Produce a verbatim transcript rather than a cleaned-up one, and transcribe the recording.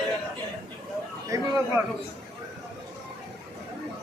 एक मिनट थोड़ा।